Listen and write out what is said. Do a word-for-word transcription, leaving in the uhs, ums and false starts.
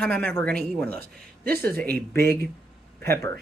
Time I'm ever gonna eat one of those. This is a big pepper.